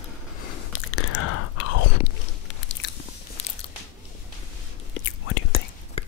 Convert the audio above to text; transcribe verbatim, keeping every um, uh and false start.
What do you think?